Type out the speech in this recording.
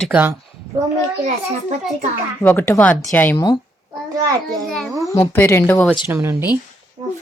రోమీయులకు రాసిన పత్రిక 1వ అధ్యాయము 1వ అధ్యాయము 32వ వచనం నుండి.